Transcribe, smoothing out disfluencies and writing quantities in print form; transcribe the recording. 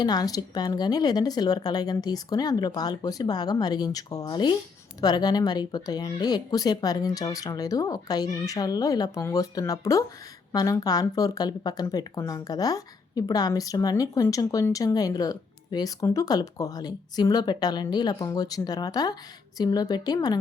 Non stick pan కానీ లేదంటే silver కళాయి కానీ తీసుకుని అందులో పాలు పోసి బాగా మరిగించుకోవాలి. త్వరగానే మరిగిపోతాయండి, ఎక్కువసేపు మరిగించవసరం లేదు. ఒక 5 నిమిషాల్లో ఇలా పొంగొస్తున్నప్పుడు మనం కార్న్ఫ్లోర్ కలిపి పక్కన పెట్టుకున్నాం కదా, ఇప్పుడు ఆ మిశ్రమాన్ని కొంచెం కొంచెంగా ఇందులో వేసుకుంటూ కలుపుకోవాలి. సిమ్లో పెట్టాలండి. ఇలా పొంగు వచ్చిన తర్వాత సిమ్లో పెట్టి మనం